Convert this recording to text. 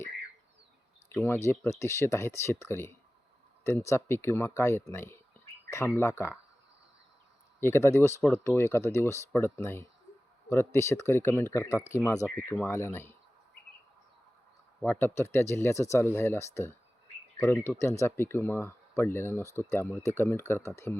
किंवा जे प्रतीक्षित आहेत शेतकरी, त्यांचा पीक विमा का येत नाही, थांबला का? एखादा दिवस पडतो, एखादा दिवस पडत नाही. परत ते शेतकरी कमेंट करतात की माझा पीक विमा आला नाही. वाटप तर त्या जिल्ह्याचं चालू झालेलं असतं, परंतु त्यांचा पीक विमा पडलेला नसतो, त्यामुळे ते कमेंट करतात. हे.